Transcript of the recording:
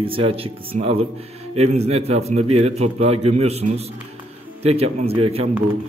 Bilgisayar çıktısını alıp evinizin etrafında bir yere toprağa gömüyorsunuz. Tek yapmanız gereken bu.